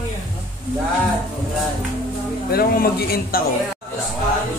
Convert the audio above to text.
Pero kung mag-i-int ako,